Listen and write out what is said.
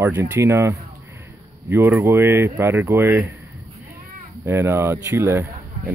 Argentina, Uruguay, Paraguay, and Chile. And